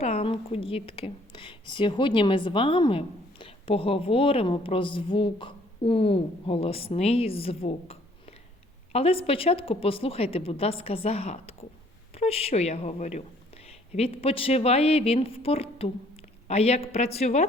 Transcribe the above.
Ранку, дітки! Сьогодні ми з вами поговоримо про звук У, голосний звук. Але спочатку послухайте, будь ласка, загадку. Про що я говорю? Відпочиває він в порту, а як працювати